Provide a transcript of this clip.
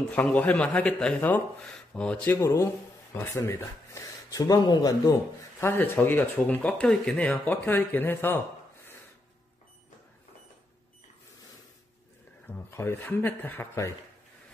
광고할 만 하겠다 해서 찍으러 왔습니다. 주방 공간도 사실 저기가 조금 꺾여 있긴 해요. 꺾여 있긴 해서 거의 3m 가까이.